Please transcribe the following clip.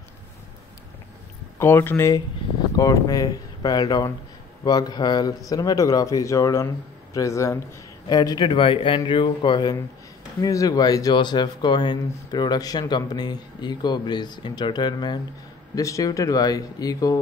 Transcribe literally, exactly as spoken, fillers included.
Courtney Courtney Peldon, Bug Hall. Cinematography Jordan Present. Edited by Andrew Cohen. Music by Joseph Cohen. Production company Echo Bridge Entertainment. Distributed by Echo.